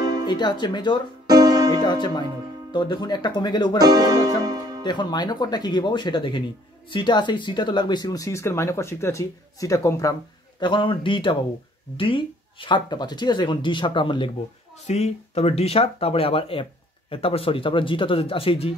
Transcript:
এটা হচ্ছে মেজর, এটা হচ্ছে মাইনর। তো দেখুন একটা কমে গেলে উপরে যাচ্ছিলাম। তো এখন মাইনর কর্ডটা কী কী পাবো সেটা দেখে নিই। সিটা আছে, সিটা তো লাগবে, C scale minor chord শিখতে যাচ্ছি, সিটা কনফার্ম। তো এখন আমরা ডিটা পাবো, ডি শার্পটা পাচ্ছি, ঠিক আছে। এখন ডি শার্পটা আমরা লিখবো, সি, তারপরে ডি শার্প, তারপরে আবার এফ, তারপরে সরি, তারপরে জিটা তো আসেই জি।